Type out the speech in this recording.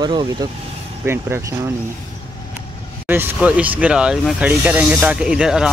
होगी तो paint correction होनी है। इसको इस गराज में खड़ी करेंगे ताकि इधर आराम।